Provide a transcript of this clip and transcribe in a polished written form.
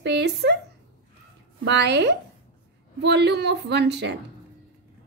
Space by volume of one shell.